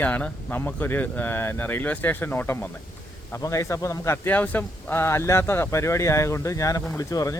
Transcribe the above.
ആണ് നമുക്കൊരു railway station ഓട്ടം വന്നത്. അപ്പം ഗൈസ്, അപ്പോൾ നമുക്ക് അത്യാവശ്യം അല്ലാത്ത പരിപാടി ആയതുകൊണ്ട് ഞാനപ്പം വിളിച്ചു പറഞ്ഞ്.